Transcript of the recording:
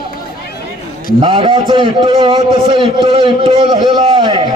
नागाचं इटोळ तसं इटोळ इटोळ झालेलं आहे.